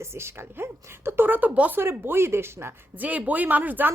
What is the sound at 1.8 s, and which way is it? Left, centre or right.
Speech, right.